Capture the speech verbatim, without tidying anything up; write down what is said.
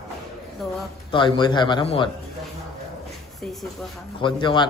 โลครับ ต่อยมวยไทยมาทั้งหมด สี่สิบกว่าครั้ง คนจังหวัด